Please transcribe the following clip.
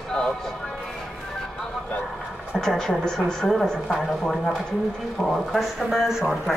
Oh, okay. Got it. Attention, this will serve as a final boarding opportunity for all customers on flight.